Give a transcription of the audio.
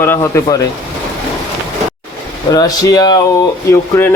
করা হতে পারে। রাশিয়া ও ইউক্রেন।